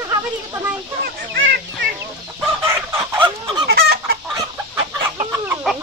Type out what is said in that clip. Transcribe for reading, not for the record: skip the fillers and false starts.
Hawi di kita nai.